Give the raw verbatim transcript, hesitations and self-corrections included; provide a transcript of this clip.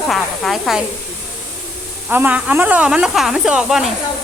ค่ะก็ขายไข่ เอามาเอามาหล่อมันเนาะค่ะมันจะออกบ่นี่